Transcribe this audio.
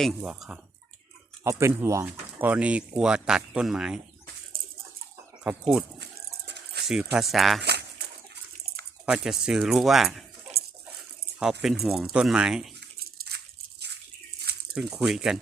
งบอกเขา เขาเป็นห่วงกรณีกลัวตัดต้นไม้ เขาพูด สื่อภาษา ก็จะสื่อรู้ว่า เขาเป็นห่วงต้นไม้ ซึ่งคุยกัน